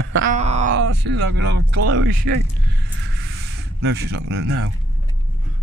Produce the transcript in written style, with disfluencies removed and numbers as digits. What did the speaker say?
Oh, she's not going to have a clue, is she? No, she's not going to know.